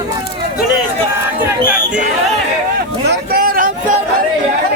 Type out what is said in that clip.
Police तो आगे करती है। सरकार हमसे।